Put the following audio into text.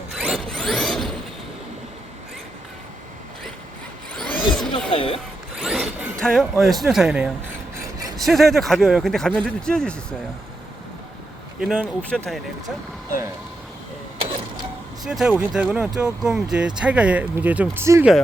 이게 순정 타이어예요? 이 타이어? 예, 순정 타이어네요. 순정 타이어도 가벼워요. 근데 가벼운데 좀 찢어질 수 있어요. 얘는 옵션 타이어네요, 그쵸? 네. 순정 타이어, 옵션 타이어는 조금 이제 차이가 이제 좀 질겨요.